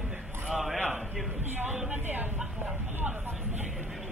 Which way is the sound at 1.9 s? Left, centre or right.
Right.